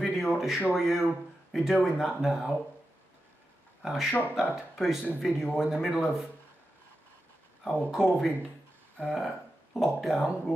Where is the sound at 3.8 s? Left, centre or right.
Centre.